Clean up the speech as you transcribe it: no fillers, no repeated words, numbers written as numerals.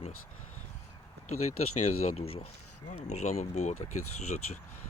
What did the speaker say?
Tutaj też nie jest za dużo. No, można by było takie rzeczy.